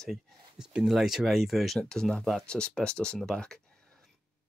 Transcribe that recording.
It's been the later A version that doesn't have that asbestos in the back.